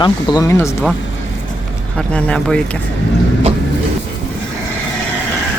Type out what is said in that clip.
Ранку було -2. Гарне небо яке.